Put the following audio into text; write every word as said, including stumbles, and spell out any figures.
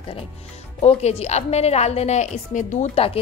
करें। ओके जी, अब मैंने डाल देना है इसमें दूध ताकि।